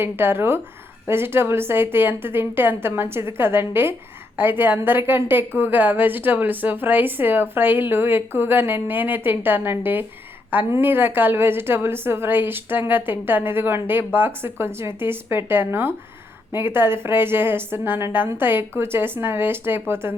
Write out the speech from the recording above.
తింటారు. వెజిటబుల్స్ అయితే ఎంత తింటే అంత మంచిది కదండి. అయితే అందరికంటే ఎక్కువగా వెజిటబుల్స్ ఫ్రైలు ఎక్కువగా నేనే తింటానండి. అన్ని రకాల వెజిటబుల్స్ ఫ్రై ఇష్టంగా తింటాను. ఇదిగోండి బాక్స్ కొంచెం తీసి పెట్టాను, మిగతాది ఫ్రై చేసేస్తున్నానండి. అంతా ఎక్కువ చేసినా వేస్ట్ అయిపోతుంది.